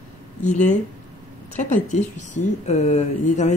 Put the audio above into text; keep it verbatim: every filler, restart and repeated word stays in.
Il est très pailleté celui-ci. Euh, il est dans les